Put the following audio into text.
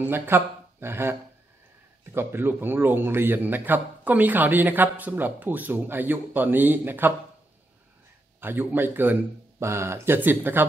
นะครับนะฮะ ก็เป็นรูปของโรงเรียนนะครับ ก็มีข่าวดีนะครับสำหรับผู้สูงอายุตอนนี้นะครับ อายุไม่เกิน70นะครับ